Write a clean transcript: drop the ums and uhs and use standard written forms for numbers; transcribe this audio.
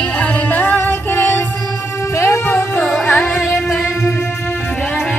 अरदास प्रभु को अर्पण।